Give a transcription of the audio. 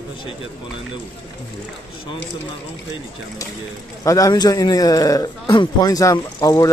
شرکت کننده بود. شانس مقام خیلی کمه دیگه. بعد همینجا این point هم آورده.